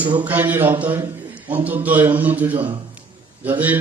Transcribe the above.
সুরক্ষা আইনের আওতায় অন্ত্যোদয় অন্ন যোজনা, যাদের।